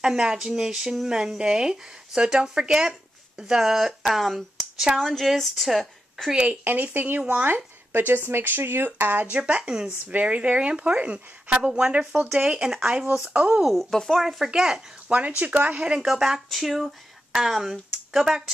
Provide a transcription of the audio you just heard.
Imagination Monday. So don't forget the challenge is to create anything you want, but just make sure you add your buttons. Very, very important. Have a wonderful day, and I will, oh, before I forget, why don't you go ahead and go back to